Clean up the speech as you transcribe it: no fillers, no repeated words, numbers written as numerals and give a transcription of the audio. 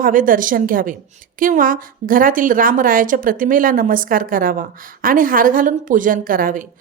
भावे दर्शन घ्यावे किंवा घरातील रामरायाच्या प्रतिमेला नमस्कार करावा आणि हार घालून पूजन करावे.